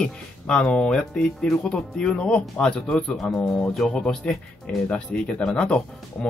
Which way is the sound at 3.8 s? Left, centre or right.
Centre.